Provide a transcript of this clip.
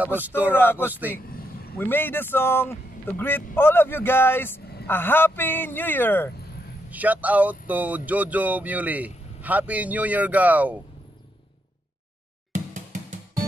Postura Acoustic. We made a song to greet all of you guys a Happy New Year! Shout out to Jojo Muley. Happy New Year, Gao!